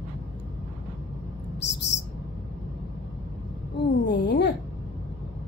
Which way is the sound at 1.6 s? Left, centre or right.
Left.